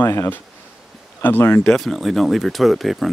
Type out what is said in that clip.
I have. I've learned definitely don't leave your toilet paper in